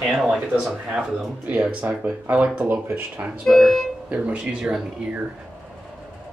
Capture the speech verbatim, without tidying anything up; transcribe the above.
Piano like it doesn't half of them. Yeah, exactly. I like the low-pitched times better. They're much easier on the ear.